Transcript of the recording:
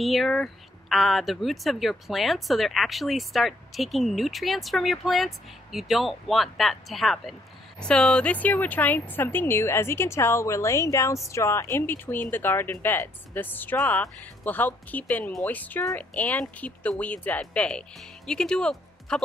Near the roots of your plants, so they actually start taking nutrients from your plants. You don't want that to happen. So this year we're trying something new. As you can tell, we're laying down straw in between the garden beds. The straw will help keep in moisture and keep the weeds at bay. You can do a couple